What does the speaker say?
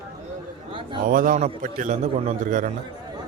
அவதானப்பட்டியிலேருந்து கொண்டு வந்திருக்காரு அண்ணன்.